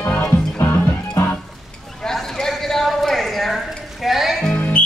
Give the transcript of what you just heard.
Jesse, you gotta get out of the way there, okay?